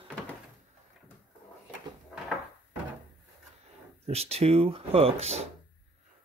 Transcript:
There's two hooks.